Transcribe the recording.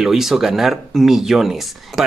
Lo hizo ganar millones.